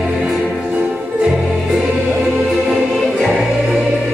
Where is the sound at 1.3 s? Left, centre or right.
Centre.